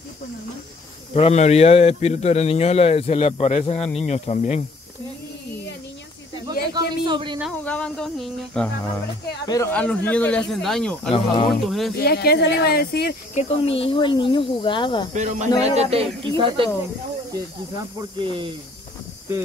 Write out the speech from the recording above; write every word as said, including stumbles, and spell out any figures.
Pero la mayoría de espíritus de niños se le, se le aparecen a niños también. Sí, a niños sí también. Y es que mi sobrina jugaban dos niños. Ajá. Pero a los niños no le hacen daño, a los Ajá. adultos es. Y es que eso le iba a decir, que con mi hijo el niño jugaba. Pero imagínate, no te, quizás te, que, quizás porque te